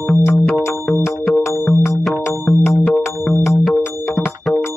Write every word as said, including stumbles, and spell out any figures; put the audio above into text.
(no speech)